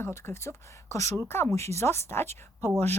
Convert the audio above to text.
Odkrywców koszulka musi zostać położona.